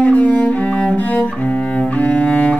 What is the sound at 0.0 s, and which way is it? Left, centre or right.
Cello, left.